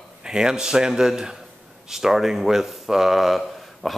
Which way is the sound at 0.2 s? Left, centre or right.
Centre.